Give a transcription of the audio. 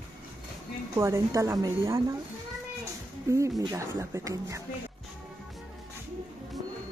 40 la mediana y mirad la pequeña.